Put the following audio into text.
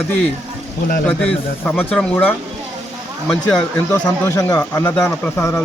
ప్రతి సంవత్సరం కూడా మంచిగా ఎంతో సంతోషంగా అన్నదాన ప్రసాదాలు.